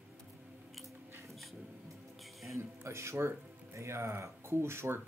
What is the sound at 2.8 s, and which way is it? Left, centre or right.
Speech, right.